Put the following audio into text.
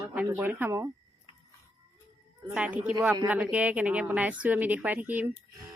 আমি বইল খাম আৰু। চাই থাকিব আপোনালোকে, কেনেকৈ বনাইছোঁ আমি দেখুৱাই থাকিম।